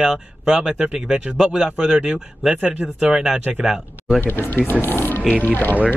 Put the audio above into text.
From my thrifting adventures. But without further ado, let's head into the store right now and check it out. Look at this piece is $80.